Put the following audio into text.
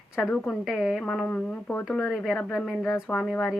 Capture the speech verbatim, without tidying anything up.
చదువుకుంటే మనం పోతులూరి వీరబ్రహ్మేంద్ర స్వామి వారి.